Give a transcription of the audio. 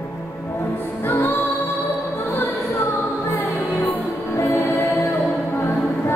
Pois todos ouvem o meu cantar.